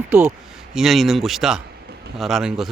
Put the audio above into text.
또 인연이 있는 곳이다 라는 것을.